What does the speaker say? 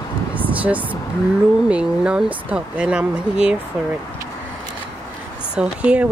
It's just blooming non-stop and I'm here for it. So here